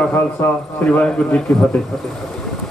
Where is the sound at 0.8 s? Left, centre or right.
Centre.